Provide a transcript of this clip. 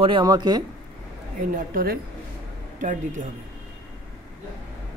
পরে আমাকে এই নাটটারে টাইট দিতে হবে।